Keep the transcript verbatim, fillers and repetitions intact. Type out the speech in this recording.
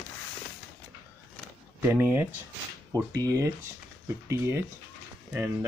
ten A H, forty A H, fifty A H and